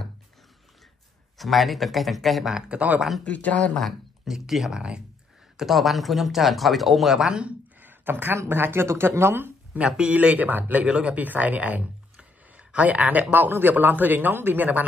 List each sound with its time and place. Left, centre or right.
1.4 s speech: centre
2.5 s speech: right
3.3 s speech: left
4.2 s speech: centre
5.6 s speech: centre
7.8 s a sound: right
8.4 s speech: right
9.8 s speech: centre